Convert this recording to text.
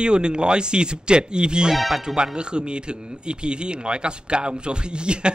อยู่ 147 EP ปัจจุบันก็คือมีถึง EP ที่ 199คุณผู้ชม